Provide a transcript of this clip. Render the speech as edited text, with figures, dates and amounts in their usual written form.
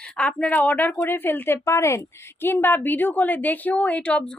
আপনারা অর্ডার করে ফেলতে পারেন, কিংবা ভিডিও কলে দেখেও এই টপস।